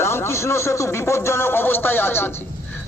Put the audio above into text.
রামকৃষ্ণ সেতু বিপজ্জনক অবস্থায় আছে।